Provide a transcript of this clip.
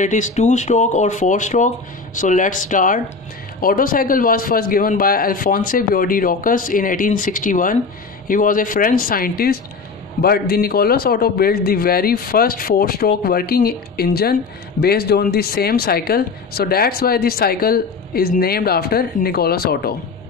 It is two-stroke or four-stroke. So let's start. Otto cycle was first given by Alphonse Boudet Roucas in 1861. He was a French scientist, but the Nicholas Otto built the very first four-stroke working engine based on the same cycle. So that's why this cycle is named after Nicholas Otto.